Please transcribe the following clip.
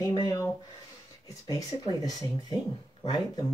Female, it's basically the same thing, right? The